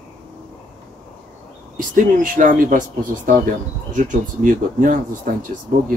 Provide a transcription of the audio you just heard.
I z tymi myślami Was pozostawiam, życząc miłego dnia, zostańcie z Bogiem.